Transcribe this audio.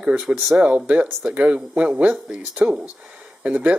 Makers would sell bits that went with these tools. And the bit